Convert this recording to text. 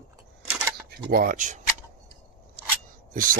If you watch, this